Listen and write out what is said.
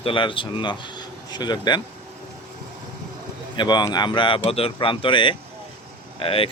তোলার জন্য সুযোগ দেন এবং আমরা বদর প্রান্তরে।